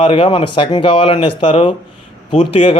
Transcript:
మనకు సగం కావాలని ఇస్తారు, పూర్తిగా.